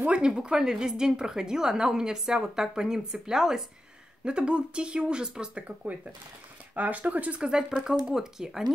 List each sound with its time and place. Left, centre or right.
0.0 s a woman's voice: centre
6.7 s speech: right; by 8.7 s centre